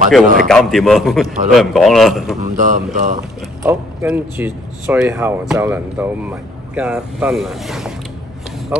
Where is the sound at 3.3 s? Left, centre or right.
Centre.